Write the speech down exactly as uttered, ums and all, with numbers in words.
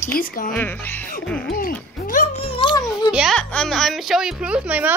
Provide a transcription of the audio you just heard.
He's gone. Mm. Yeah, I'm I'm showing you proof. My mouth.